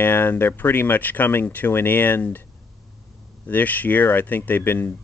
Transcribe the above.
And they're pretty much coming to an end this year. I think they've been